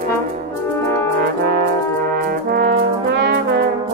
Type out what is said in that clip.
(no speech)